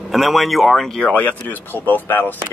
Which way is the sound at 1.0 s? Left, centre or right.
Left.